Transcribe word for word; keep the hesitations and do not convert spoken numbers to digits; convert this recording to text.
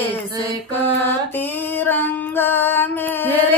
का तिरंगा मेरे।